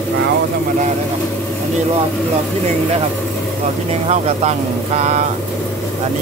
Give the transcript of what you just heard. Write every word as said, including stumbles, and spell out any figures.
ขาวธรรมดานะครับ อันนี้รอบรอบที่หนึ่งนะครับ รอบที่หนึ่งเข้ากับตั้งค่า อันนี้